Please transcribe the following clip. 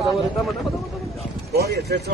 Dawere, dama, dama, dama, dama.